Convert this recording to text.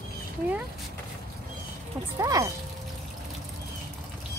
Yeah? What's that?